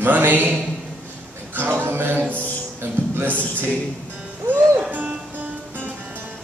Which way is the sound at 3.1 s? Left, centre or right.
Right.